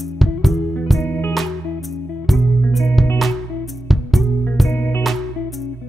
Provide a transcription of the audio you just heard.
(no speech)